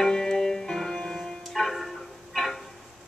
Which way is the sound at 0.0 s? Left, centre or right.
Centre.